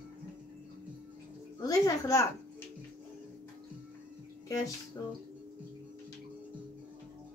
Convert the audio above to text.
Wat heeft hij gedaan? Castle.